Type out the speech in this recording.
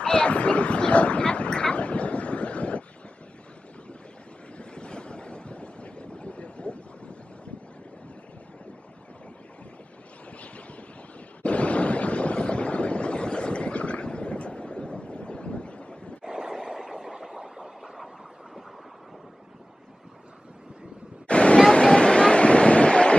เราเดินมา